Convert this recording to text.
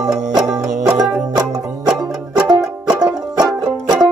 (no speech)